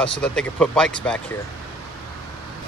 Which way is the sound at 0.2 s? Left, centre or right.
Centre.